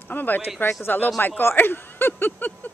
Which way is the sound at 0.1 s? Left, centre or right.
Left.